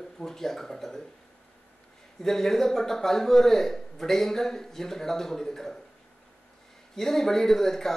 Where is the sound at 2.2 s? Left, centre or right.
Centre.